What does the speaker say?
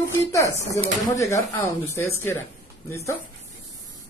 Luquitas. Y se lo hacemos llegar a donde ustedes quieran. ¿Listo?